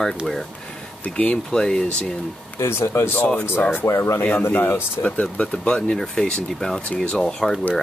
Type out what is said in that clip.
Hardware. The gameplay is all in software running on the Nyos 2. But the button interface and debouncing is all hardware.